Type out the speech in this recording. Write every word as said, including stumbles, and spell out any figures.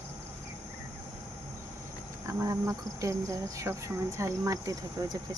আমার আম্মা খুব ডেঞ্জারাস, সবসময় ঝাড়ি মারতে থাকে ওই যে।